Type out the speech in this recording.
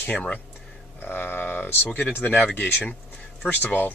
Camera. So we'll get into the navigation. First of all,